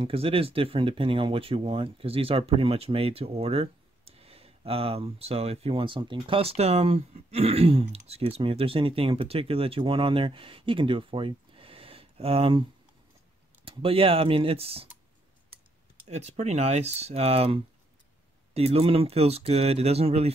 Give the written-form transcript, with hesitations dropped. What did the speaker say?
Because it is different depending on what you want, because these are pretty much made to order. So if you want something custom, excuse me, if there's anything in particular that you want on there, he can do it for you. But yeah, I mean, it's pretty nice. The aluminum feels good. It doesn't really